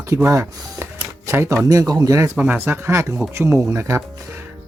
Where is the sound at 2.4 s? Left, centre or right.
Right.